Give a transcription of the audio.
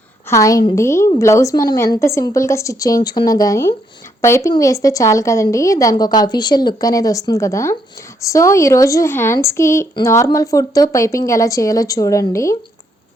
Hi అండి. Blouse మనం ఎంత సింపుల్గా స్టిచ్ చేయించుకున్నా కానీ పైపింగ్ వేస్తే చాలు కదండి, దానికి ఒక అఫీషియల్ లుక్ అనేది వస్తుంది కదా. సో ఈరోజు హ్యాండ్స్కి నార్మల్ ఫుడ్తో పైపింగ్ ఎలా చేయాలో చూడండి.